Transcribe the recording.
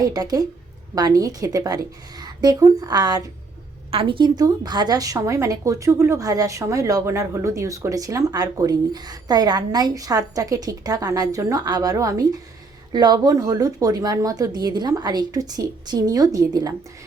এটাকে বানিয়ে খেতে পারে। দেখুন, আর আমি কিন্তু ভাজার সময়, মানে কচুগুলো ভাজার সময় লবণ আর হলুদ ইউজ করেছিলাম, আর করিনি। তাই রান্নায় স্বাদটাকে ঠিকঠাক আনার জন্য আবারও আমি লবণ হলুদ পরিমাণ মতো দিয়ে দিলাম, আর একটু চিনিও দিয়ে দিলাম।